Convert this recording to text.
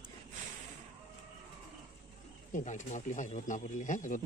গাঁঠি না পড়লে হয়, রোদ না পড়লে। হ্যাঁ, রোদ।